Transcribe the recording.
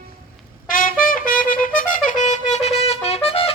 (no speech)